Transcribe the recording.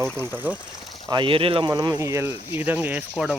ఉంటుందో ఆ ఏరియాలో మనం ఈ విధంగా వేసుకోవడం.